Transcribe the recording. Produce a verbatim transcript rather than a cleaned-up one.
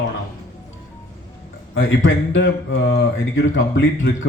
ഓണാവും. ഇപ്പൊ എന്റെ എനിക്കൊരു കംപ്ലീറ്റ്.